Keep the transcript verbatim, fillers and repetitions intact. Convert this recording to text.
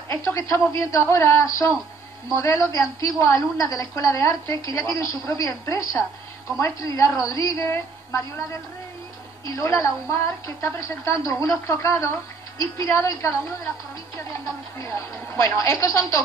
Esto que estamos viendo ahora son modelos de antiguas alumnas de la Escuela de Artes que ya tienen su propia empresa, como es Trinidad Rodríguez, Mariola del Rey y Lola Laumar, que está presentando unos tocados inspirados en cada una de las provincias de Andalucía. Bueno, estos son tocados.